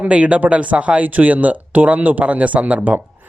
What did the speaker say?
ഇടപെടൽ സഹായിച്ചു എന്ന് തുറന്നു പറഞ്ഞ സന്ദർഭം.